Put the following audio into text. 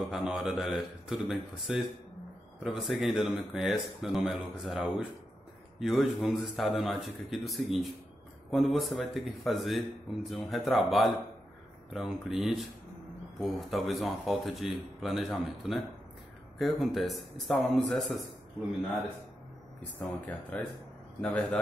Canal Hora da Elétrica, tudo bem com vocês? Para você que ainda não me conhece, meu nome é Lucas Araújo e hoje vamos estar dando uma dica aqui do seguinte: quando você vai ter que fazer, vamos dizer, um retrabalho para um cliente por talvez uma falta de planejamento, né? O que que acontece? Instalamos essas luminárias que estão aqui atrás. Na verdade,